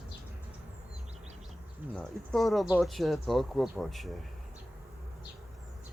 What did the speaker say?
No i po robocie, po kłopocie.